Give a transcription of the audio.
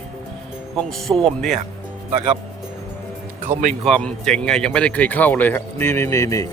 ห้องส้วมเนี่ยนะครับ เขามีความเจ๋งไงยังไม่ได้เคยเข้าเลยฮะนี่นี่นี่นี่